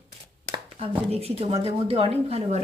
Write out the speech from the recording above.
আমি তো দেখছি তোমাদের মধ্যে অনেক ভালো ভালো।